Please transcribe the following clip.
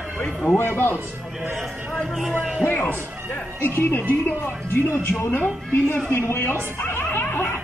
Whereabouts? Wales. Hey, Keena, do you know Jonah? He lived in Wales.